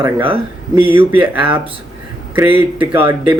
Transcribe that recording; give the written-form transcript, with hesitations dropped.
పరంగా మీ UPI apps, credit card, debit.